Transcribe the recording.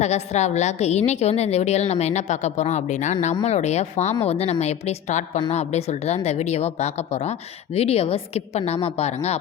Sahasra vlog. இன்றைக்கி வந்து இந்த வீடியோவில் நம்ம என்ன பார்க்க போகிறோம் அப்படின்னா, நம்மளுடைய ஃபார்மை வந்து நம்ம எப்படி ஸ்டார்ட் பண்ணோம் அப்படின்னு சொல்லிட்டு தான் இந்த வீடியோவை பார்க்க போகிறோம். வீடியோவை ஸ்கிப் பண்ணாமல் பாருங்கள்.